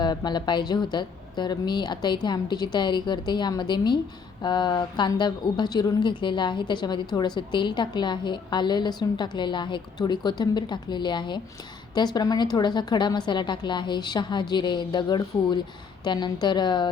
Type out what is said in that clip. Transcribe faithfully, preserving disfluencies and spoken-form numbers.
मला पाहिजे होतं. तर मी आता इथे आमटीची तयारी करते. यामध्ये मी कांदा उभा चिरून घेतलेला आहे, त्याच्यामध्ये थोडंसं तेल टाकलं आहे, आलं लसूण टाकलेलं आहे, थोडी कोथिंबीर टाकलेली आहे, त्याचप्रमाणे थोडासा खडा मसाला टाकला आहे, शहाजिरे, दगडफूल, त्यानंतर.